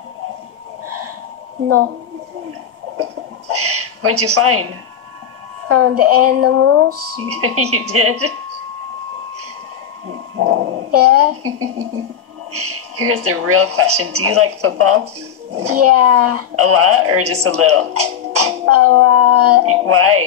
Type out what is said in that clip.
No. What'd you find? Found animals. You did? Yeah. Here's the real question. Do you like football? Yeah. A lot or just a little? A lot. Why?